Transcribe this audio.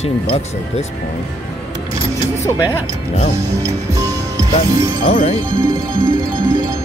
Bucks at this point. Which isn't so bad. No. All right.